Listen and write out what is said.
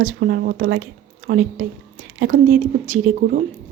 মাছ ভুনার মতো লাগে অনেকটাই। এখন দিয়ে দিব জিরে গুঁড়ো।